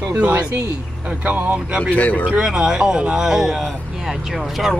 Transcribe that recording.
Who was he? I come home WW2 and I Yeah, George. Started.